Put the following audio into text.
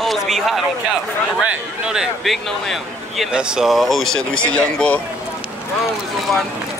Hoes be hot on cap from the rack. You know that. Big no limb. That's oh shit, let me see young boy.